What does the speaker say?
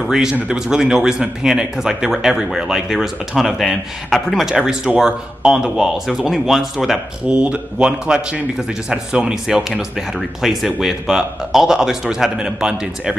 Region that there was really no reason to panic because like they were everywhere. Like there was a ton of them at pretty much every store on the walls. There was only one store that pulled one collection because they just had so many sale candles that they had to replace it with, but all the other stores had them in abundance every